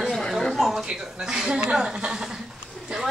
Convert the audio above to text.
Kat rumah makan kat nasi lemak dah.